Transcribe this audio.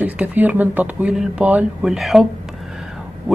الكثير من تطويل البال والحب.